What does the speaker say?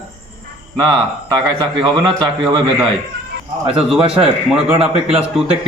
না, টাকায় চাকরি হবে না, চাকরি হবে মেধায়। আচ্ছা জুবাই সাহেব, মনে করেন আপনি ক্লাস 2-তে।